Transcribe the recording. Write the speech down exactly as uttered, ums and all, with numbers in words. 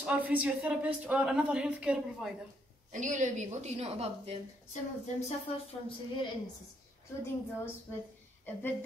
Or physiotherapist or another healthcare provider. And you, Libby, what do you know about them? Some of them suffer from severe illnesses, including those with a bed.